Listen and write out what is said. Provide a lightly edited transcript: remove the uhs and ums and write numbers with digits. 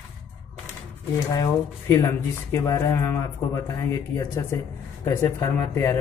ये है वो फिल्म जिसके बारे में हम आपको बताएंगे कि अच्छा से कैसे फार्मा तैयार।